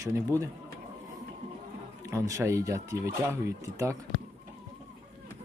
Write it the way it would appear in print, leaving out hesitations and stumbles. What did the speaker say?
Не буде. Он ще їдять і витягують, і так.